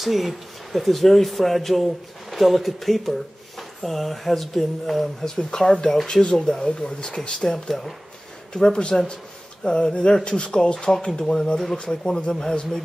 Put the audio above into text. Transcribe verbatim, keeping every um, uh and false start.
See that this very fragile, delicate paper uh, has been um, has been carved out, chiseled out, or in this case stamped out, to represent. Uh, there are two skulls talking to one another. It looks like one of them has maybe.